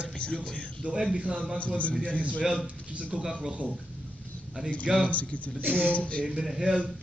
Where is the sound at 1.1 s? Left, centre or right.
Right.